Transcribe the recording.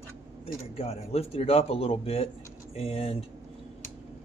I think I got it. I lifted it up a little bit and